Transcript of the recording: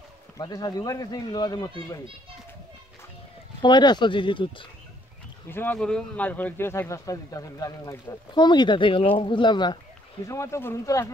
বাদে সাজুবার গেছে ইনলো বাদে মতুর ভাই। সময় আসলো জিজি তুত। এই সময় গরু মার করে দিয়ে চার পাঁচটা দিতে আসলে রানিং মার। কম গীতাতে গেল, বুঝলাম না। এই সময় তো গরু তো আসলো।